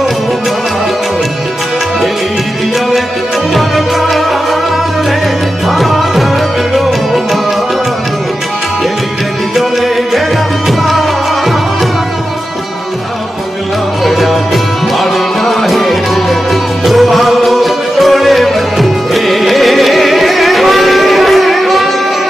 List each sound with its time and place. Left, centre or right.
3.5 s music: centre
5.7 s music: centre
9.6 s music: centre
14.0 s music: centre